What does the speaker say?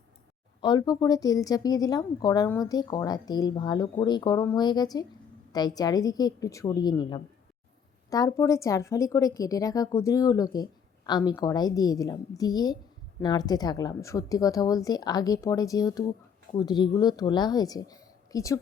অল্প করে তেল চাপিয়ে দিলাম কড়ার মধ্যে। কড়া তেল ভালো করেই গরম হয়ে গেছে, তাই চারিদিকে একটু ছড়িয়ে নিলাম। তারপরে চারফালি করে কেটে রাখা কুদরিগুলোকে আমি কড়াই দিয়ে দিলাম, দিয়ে নাড়তে থাকলাম। সত্যি কথা বলতে আগে পরে যেহেতু কুদরিগুলো তোলা হয়েছে, কিছু।